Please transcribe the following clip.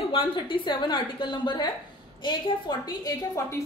137 article number है, एक है 40, एक है 40।